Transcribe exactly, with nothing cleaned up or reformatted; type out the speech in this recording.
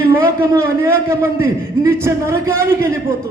లోకము అనేక మంది నిత్య నరకానికి వెళ్ళిపోతుంది.